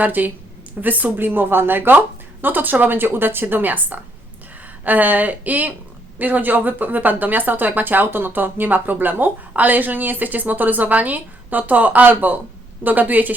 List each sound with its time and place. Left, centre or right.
0.0 s speech: right